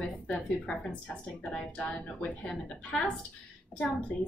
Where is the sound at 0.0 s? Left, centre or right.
Left.